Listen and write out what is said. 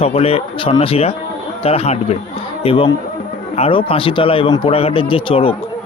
সকলে সন্ন্যাসীরা তারা হাঁটবে এবং আরও ফাঁসিতলা এবং পোড়াঘাটের যে চড়ক।